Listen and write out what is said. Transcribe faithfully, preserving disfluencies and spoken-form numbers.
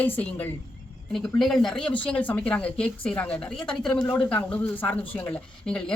செய்யுங்கள். இன்னைக்கு பிள்ளைகள் நிறைய விஷயங்கள் சமைக்கிறாங்க, கேக் செய்றாங்க, நிறைய தனித்திறமைகளோடு இருக்காங்க உணவு சார்ந்த விஷயங்கள்ல. நீங்கள்.